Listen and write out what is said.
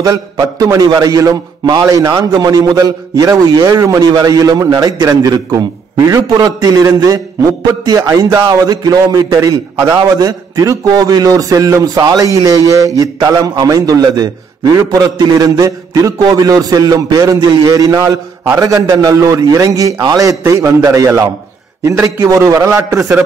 முதல் 10 மணி வரையிலும், மாலை 4 மணி முதல் இரவு 7 மணி வரையிலும் நடை திறந்திருக்கும். விழுப்புரத்திலிருந்து 35வது கிலோமீட்டரில், அதாவது திருக்கோவிலூர் செல்லும் சாலையிலேயே இத்தலம் அமைந்துள்ளது. விழுப்புரத்திலிருந்து திருக்கோவிலூர் செல்லும் பேருந்தில் ஏறினால் அரகண்டநல்லூர் இறங்கி ஆலயத்தை வந்தடையலாம். இன்றைக்கு ஒரு வரலாற்று சிறப்பு.